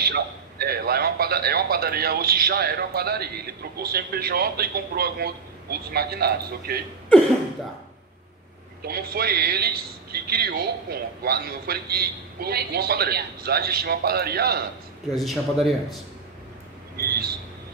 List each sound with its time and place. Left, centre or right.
0.0 s a man's voice: right
8.8 s a man's voice: right
15.1 s speech: centre
16.9 s a man's voice: right